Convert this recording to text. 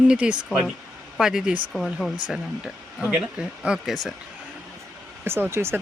ఎన్ని తీసుకోవాలి? 10 తీసుకోవాలి హోల్సేల్ అంటే. ఓకేనా? Okay sir. So చూసారు.